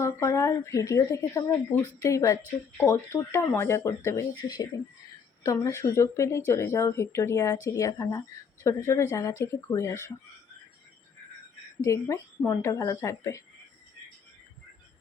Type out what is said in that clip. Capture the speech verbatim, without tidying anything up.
করার ভিডিও দেখে তোমরা বুঝতেই পারছো কতটা মজা করতে পেরেছি সেদিন। তোমরা সুযোগ পেলেই চলে যাও ভিক্টোরিয়া চিড়িয়াখানা, ছোটো ছোটো জায়গা থেকে ঘুরে আসো, দেখবে মনটা ভালো থাকবে।